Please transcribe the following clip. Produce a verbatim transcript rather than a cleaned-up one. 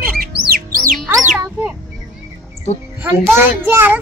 तो तुमसे।